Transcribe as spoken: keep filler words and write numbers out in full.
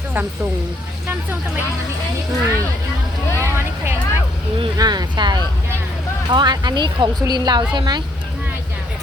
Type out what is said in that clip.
ซัมซุง ซัมซุงทำไมอันนี้อันนี้ อืม อ๋ออันนี้แพงไหม อืมอ่าใช่ อ๋ออันอันนี้ของสุรินทร์เราใช่ไหม ใช่จ้ะ